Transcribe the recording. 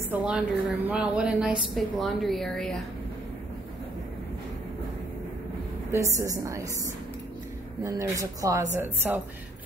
The laundry room. Wow, what a nice big laundry area. This is nice. And then there's a closet. So.